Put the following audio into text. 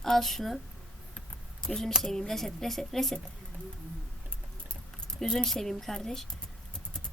Al şunu. Gözünü seveyim. Reset, reset, reset. Gözünü seveyim kardeş.